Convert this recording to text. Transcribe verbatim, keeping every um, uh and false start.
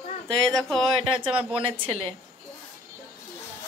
তো এই দেখো, এটা হচ্ছে আমার বোনের ছেলে।